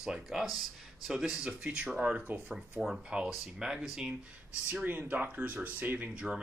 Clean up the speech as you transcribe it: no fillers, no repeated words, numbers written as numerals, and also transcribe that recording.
Like us. So this is a feature article from Foreign Policy magazine. Syrian doctors are saving German.